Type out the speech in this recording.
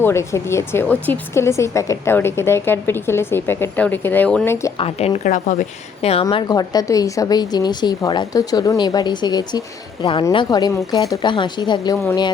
ও রেখে দিয়েছে। ও চিপস খেলে সেই প্যাকেটটাও রেখে দেয়, ক্যাডবেরি খেলে সেই প্যাকেটটাও রেখে দেয়। ওর নাকি art and craft হবে। মানে আমার ঘরটা তো এইসবেই জিনিসেই ভরা। তো চলুন এবার এসে গেছি রান্নাঘরে। মুখে এতটা হাসি থাকলেও মনে।